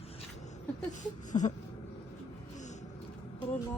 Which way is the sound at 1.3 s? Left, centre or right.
Left.